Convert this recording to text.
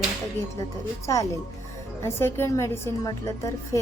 घेतलं तरी चालेल. आणि सेकंड मेडिसिन म्हटलं तर.